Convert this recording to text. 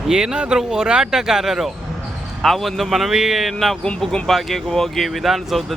ಏನಾದರೂ ಹೋರಾಟಗಾರರು ಆ ಒಂದು ಮನವಿಯನ್ನು ಗುಂಪು ಗುಂಪಾಗಿ ಹೋಗಿ ವಿಧಾನಸೌಧ.